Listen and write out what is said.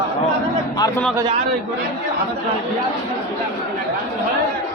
আর তোমাকে আর ওই।